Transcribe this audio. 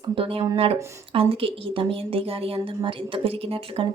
చేసుకుంటూనే ఉన్నాడు. అందుకే ఈ దమయంతి గారి అందం మరింత పెరిగినట్లు.